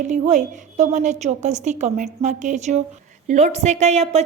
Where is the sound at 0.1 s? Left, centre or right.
Right.